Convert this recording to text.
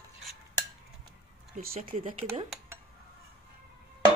بالشكل ده كده.